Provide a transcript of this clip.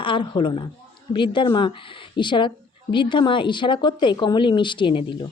আর হলো না। বৃদ্ধা মা ইশারা করতেই কমলি মিষ্টি এনে দিল।